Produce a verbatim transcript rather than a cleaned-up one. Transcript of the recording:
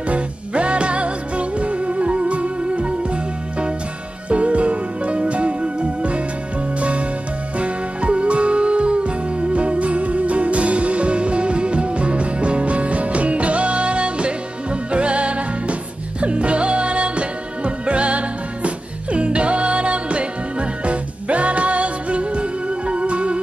brown eyes blue. Ooh, ooh. Don't wanna make my brown eyes, don't wanna make my brown eyes, don't wanna make my brown eyes blue.